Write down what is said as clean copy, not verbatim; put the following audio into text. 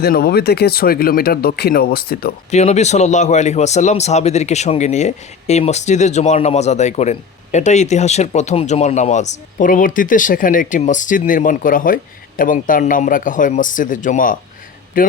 নববী থেকে 6 কিলোমিটার দক্ষিণে অবস্থিত। প্রিয় নবী সাল্লাল্লাহু আলাইহি ওয়াসাল্লাম সাহাবীদেরকে সঙ্গে নিয়ে এই মসজিদে জুমার নামাজ আদায় করেন। এটাই ইতিহাসের প্রথম জুমার নামাজ। পরবর্তীতে সেখানে একটি মসজিদ নির্মাণ করা হয় এবং তার নাম রাখা হয় মসজিদে জুমা। প্রিয়।